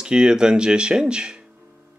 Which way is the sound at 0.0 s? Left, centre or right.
Centre.